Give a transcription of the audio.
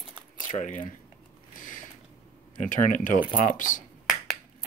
Let's try it again. I'm going to turn it until it pops.